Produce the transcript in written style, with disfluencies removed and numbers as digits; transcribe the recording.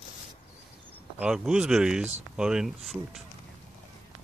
Our gooseberries are in fruit.